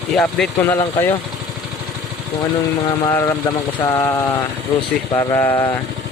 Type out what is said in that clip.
I-update ko na lang kayo kung anong mga mararamdaman ko sa Rusi para.